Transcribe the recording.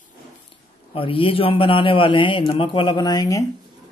और ये जो हम बनाने वाले हैं ये नमक वाला बनाएंगे।